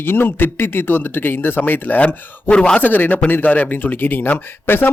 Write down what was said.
இன்னும் திட்டி தீர்த்து வந்துட்டு இருக்க இந்த சமயத்துல ஒரு வாசகர் என்ன பண்ணிருக்காரு அப்படின்னு சொல்லி கேட்டீங்கன்னா, பேசாம.